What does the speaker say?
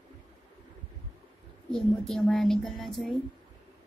ये मोती हमारा निकलना चाहिए।